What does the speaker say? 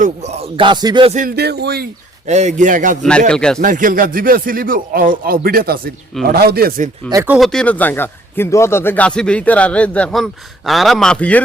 গাছ ইবা আছিল দে ওই গিয়া গাছ। নারকেল গাছ। নারকেল গাছ যিবা আছিল, ইবা অবিডেত আছিল, অঢাও দি আছিল। একো হতি ন জাঙ্গা। কিন্তু অতাতে গাছ ইবা ইতারারে যখন আঁরা মাফিয়েরে।